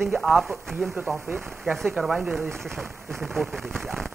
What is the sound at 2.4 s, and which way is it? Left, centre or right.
Speech, right.